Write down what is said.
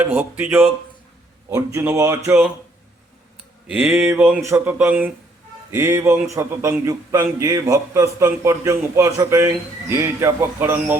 ভক্তিযোগ। অর্জুনবাচ এবং সততং যুক্তং যে ভক্তস্তং পর্যং উপাসতে যে চাপক্ষরং।